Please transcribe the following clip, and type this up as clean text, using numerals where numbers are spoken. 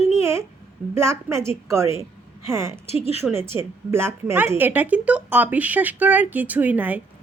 নিয়ে black magic করে। হ্যাঁ, ঠিকই শুনেছেন, ব্ল্যাক ম্যাজিক। আর এটা কিন্তু অবিশ্বাস করার কিছুই নাই।